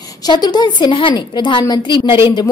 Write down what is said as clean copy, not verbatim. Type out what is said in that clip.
शत्रुघ्न सिन्हा ने प्रधानमंत्री नरेंद्र।